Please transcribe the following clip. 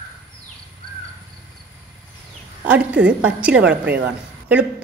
അടുത്തത് പച്ചില വളപ്രയോഗമാണ്.